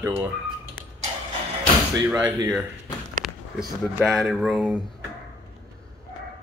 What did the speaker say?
Door. See right here. This is the dining room.